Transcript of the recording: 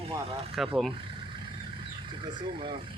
ครับผม จะไปซูมเอา